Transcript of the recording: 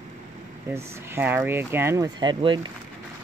There's Harry again with Hedwig.